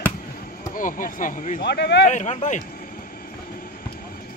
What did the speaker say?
ओहो, इरफान भाई।